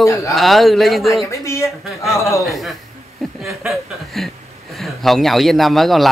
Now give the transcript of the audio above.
Ừ, Lê Văn Cương. Nhà máy bia. Hồn nhậu với Năm mới còn.